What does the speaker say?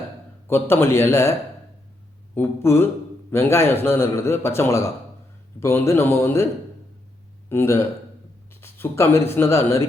கொத்தமல்லி இலை, உப்பு, வெங்காயம் சின்னதாக இருக்கிறது, பச்சை மிளகா. இப்போ வந்து நம்ம வந்து இந்த சுக்கா மாரி சின்னதாக நறுக்கி.